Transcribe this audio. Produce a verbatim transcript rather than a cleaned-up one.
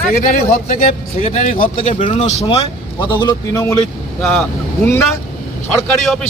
Secretary ঘর থেকে secretary ঘর থেকে বেরোনোর সময় কতগুলো তৃণমূলী আহ, গুন্ডা সরকারি অফিস।